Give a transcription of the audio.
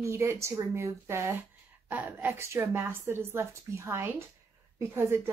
Knead it to remove the extra mass that is left behind, because it